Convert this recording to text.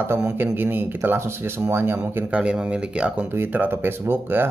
Atau mungkin gini, kita langsung saja semuanya. Mungkin kalian memiliki akun Twitter atau Facebook ya.